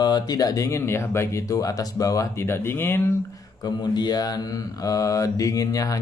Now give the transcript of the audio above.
Tidak dingin ya, baik itu atas bawah tidak dingin, kemudian dinginnya.